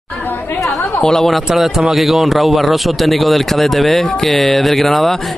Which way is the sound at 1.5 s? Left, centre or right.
Centre.